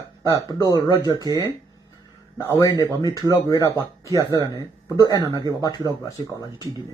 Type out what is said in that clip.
ပဒိၣ် Roger Khin အဝဲန့ၣ် ပှၤမ့ၢ်ထုးထီၣ်ကွံာ်ဝဲဒၣ်ပှၤခံဂၤသၢဂၤန့ၣ် ပဒိၣ်အဲၣ်နၤနာ်က့ ပှၤဘၣ်ထုးထီၣ်ကွံာ်အီၤစ့ၢ်ကီးလီၤ ယထံၣ်ဒ်န့ၣ်.